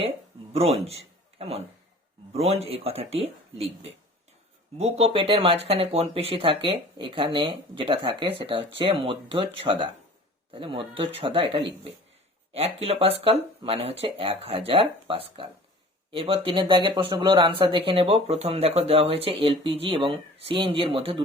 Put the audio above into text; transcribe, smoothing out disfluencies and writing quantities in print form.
Bronze. কেমন? Bronze এই কথাটি লিখবে। বুক ও পেটের মাঝখানে কোন পেশি থাকে? এখানে যেটা থাকে সেটা হচ্ছে মধ্যচ্ছদা। তাহলে মধ্যচ্ছদা এটা লিখবে। 1 কিলো পাস্কাল মানে হচ্ছে 1000 পাস্কাল। এরপর তিনের দাগের প্রশ্নগুলোর আনসার দেখে নেব। প্রথম দেখো দেওয়া হয়েছে এলপিজি এবং সিএনজি এর মধ্যে।